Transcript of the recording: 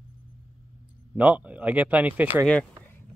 No, I get plenty of fish right here.